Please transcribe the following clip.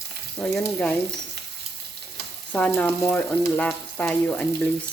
So, yun guys. Sana more on luck tayo and blessing.